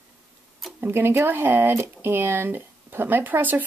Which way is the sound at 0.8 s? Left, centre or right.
Right.